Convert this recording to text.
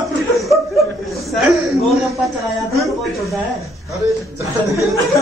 Sir golgappa चला जाता है तो बहुत छोटा है। अरे।